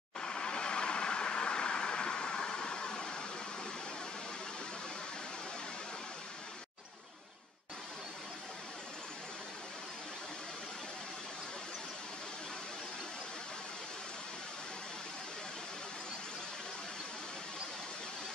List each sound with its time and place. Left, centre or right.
0.2 s vehicle: left